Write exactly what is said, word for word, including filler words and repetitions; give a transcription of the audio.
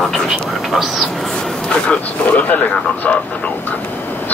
Natürlich noch etwas verkürzen oder verlängern unser Anflug.